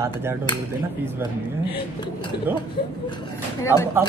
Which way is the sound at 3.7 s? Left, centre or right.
Centre.